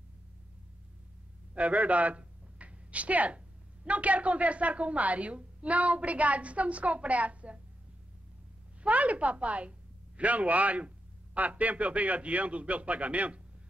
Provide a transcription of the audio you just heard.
É verdade. Esther, não quer conversar com o Mário? Não, obrigado. Estamos com pressa. Fale, papai. Januário, há tempo eu venho adiando os meus pagamentos.